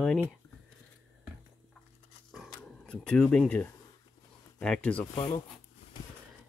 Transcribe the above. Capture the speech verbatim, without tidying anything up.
Some tubing to act as a funnel.